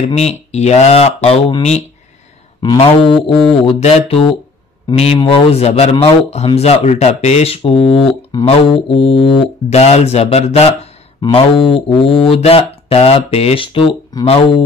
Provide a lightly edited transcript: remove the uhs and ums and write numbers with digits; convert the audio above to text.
मी या कौमी मौऊदतु मीम वाव ज़बर मौ हमज़ा उल्टा पेश ऊ मौ ऊ दाल ज़बर दा मौऊदा ता पेश तु।